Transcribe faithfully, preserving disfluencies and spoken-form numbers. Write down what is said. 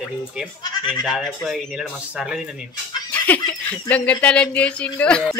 ఊరికే నేను దాదాపు ఈ నెలలో మస్తు సార్లు తిన్నాను నేను. దొంగతనం చేసిండు.